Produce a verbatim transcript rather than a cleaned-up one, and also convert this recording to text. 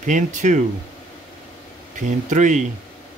Pin two, pin three.